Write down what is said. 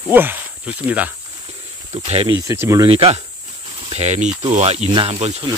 우와, 좋습니다. 또 뱀이 있을지 모르니까 뱀이 또 있나 한번 손으로.